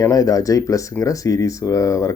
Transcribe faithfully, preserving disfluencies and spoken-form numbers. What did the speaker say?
ஏன்னா இது அஜய் ப்ளஸ்ங்கிற சீரீஸ் வர.